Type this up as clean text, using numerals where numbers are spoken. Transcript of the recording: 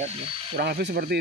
Kurang lebih seperti